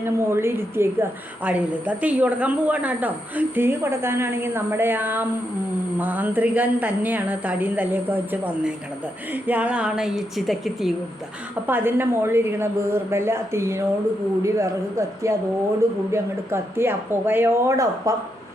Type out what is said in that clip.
മുകളിൽ ഇരുത്തിയേക്കുക. അടിയിലത്തെ തീ കൊടുക്കാൻ പോവാണ് കേട്ടോ. തീ കൊടുക്കാനാണെങ്കിൽ നമ്മുടെ ആ മാന്ത്രികൻ തന്നെയാണ് തടിയും തലയൊക്കെ വെച്ച് വന്നേക്കണത്. ഇയാളാണ് ഈ ചിതയ്ക്ക് തീ കൊടുത്തത്. അപ്പോൾ അതിന്റെ മുകളിലിരിക്കണ ബീർബൽ ആ തീയിനോട് കൂടി വിറക് കത്തി അതോടുകൂടി അങ്ങോട്ട് കത്തി ആ പുകയോടൊപ്പം.